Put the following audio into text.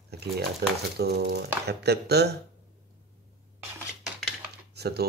Lagi ada satu adapter, satu.